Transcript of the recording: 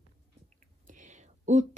O.